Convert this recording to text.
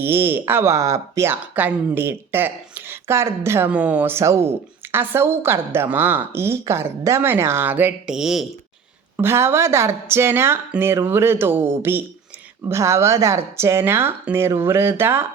അവാപ്യ കണ്ടിട്ട്, കർദമോസൗ അസൗ കർദമ ഈ കർദമനാകട്ടെ, ഭവദർച്ചന നിർവൃതോപി ഭവദർച്ചന നിർവൃത.